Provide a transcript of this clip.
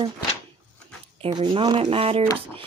Every moment matters.